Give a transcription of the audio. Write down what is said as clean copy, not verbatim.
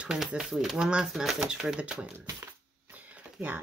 Twins this week. One last message for the twins. Yeah,